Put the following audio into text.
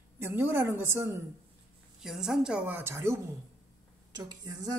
명령을 하는 것은 연산자와 자료부, 즉 연산.